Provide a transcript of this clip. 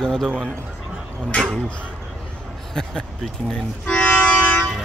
Another one on the roof, peeking in.